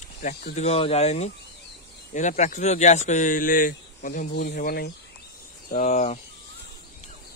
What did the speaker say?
ପ୍ରାକୃତିକ ଜାଳେଣୀ, ଏହା ପ୍ରାକୃତିକ ଗ୍ୟାସ୍ କହିଲେ ମଧ୍ୟ ଭୁଲ ହେବ ନାହିଁ। ତ।